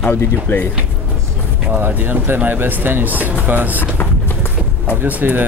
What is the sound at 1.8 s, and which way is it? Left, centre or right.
Speech, right.